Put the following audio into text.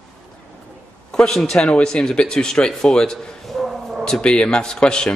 Question 10 always seems a bit too straightforward to be a maths question.